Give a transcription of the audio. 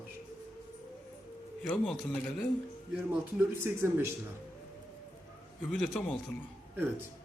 Yarım altın ne kadar? Yarım altın 485 lira. Öbürü de tam altın mı? Evet.